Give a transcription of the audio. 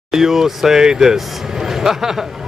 You say this.